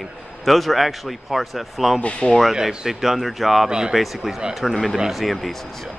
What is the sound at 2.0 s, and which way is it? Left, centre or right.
Speech, left.